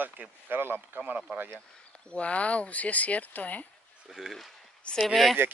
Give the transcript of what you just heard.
Que enfocara la cámara para allá. Wow, sí es cierto, ¿eh? Sí. Se ve.